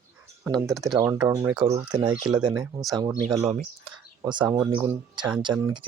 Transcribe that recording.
नंतर ते राऊंड राऊंडमध्ये करू ते नाही केलं त्याने. मग समोर निघालो आम्ही. व समोर निघून छान छान.